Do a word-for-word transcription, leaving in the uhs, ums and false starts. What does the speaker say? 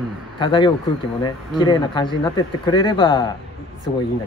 漂う空気もね、綺麗な感じになってってくれればすごいいいんだ。